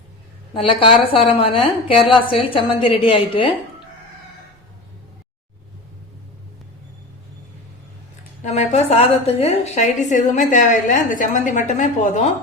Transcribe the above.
நல்ல காரசாரமான கேரளா ஸ்டைல் சம்மந்தி ரெடி ஆயிட்டு. நம்ம இப்போ சாதத்துக்கு சைடிஷ் எதுவுமே தேவையில்லை, இந்த சம்மந்தி மட்டுமே போதும்.